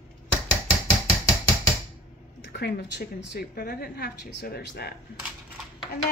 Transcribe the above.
The cream of chicken soup, but I didn't have to, so there's that. And then